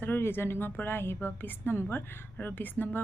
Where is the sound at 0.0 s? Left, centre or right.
Left.